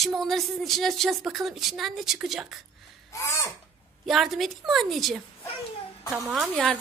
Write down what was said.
Şimdi onları sizin için açacağız. Bakalım içinden ne çıkacak. Yardım edeyim mi anneciğim? Tamam, yardım.